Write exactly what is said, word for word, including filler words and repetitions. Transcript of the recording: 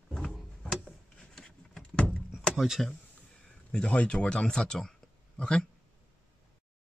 開車，你就可以做個 jump start 咗。OK。